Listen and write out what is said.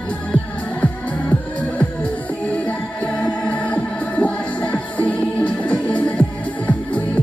See that girl, watch that scene, digging the dancing queen.